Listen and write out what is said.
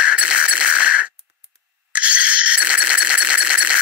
(no speech)